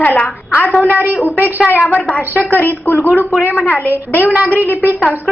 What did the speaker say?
झाला. आज होणारी उपेक्षा यावर भाष्य करीत कुलगुरू पुढे म्हणाले, देवनागरी लिपी संस्कृत.